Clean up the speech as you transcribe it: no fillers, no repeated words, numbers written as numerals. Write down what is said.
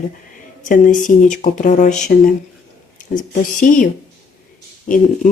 Це насіннячко пророщене посію, і